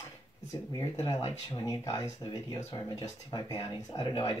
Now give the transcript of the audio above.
Is it weird that I like showing you guys the videos where I'm adjusting my panties? I don't know, I